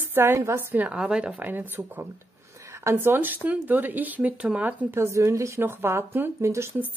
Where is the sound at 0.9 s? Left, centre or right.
Centre.